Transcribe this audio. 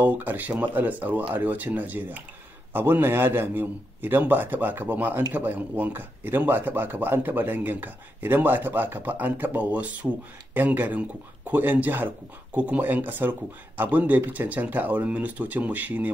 Ƙarshen matsalar tsaro a arewacin Najeriya. Abun nan ya dame mu. Idan ba a taɓa ka ba ma, an taɓa 'yan uwanka. Idan ba a taɓa ka ba, an taɓa danginka. Idan ba a taɓa ka ba, an taɓa wasu 'yan garinku ko 'yan jiharku ko kuma 'yan ƙasarku. Abin da ya fi cancanta a wurin ministocinmu shine.